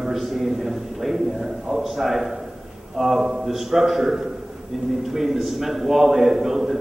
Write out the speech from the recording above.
Seeing him laying there outside of the structure in between the cement wall they had built.